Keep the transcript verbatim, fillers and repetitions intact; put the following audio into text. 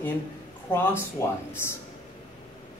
In crosswise.